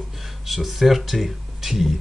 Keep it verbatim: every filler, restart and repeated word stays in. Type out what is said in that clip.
So thirty t.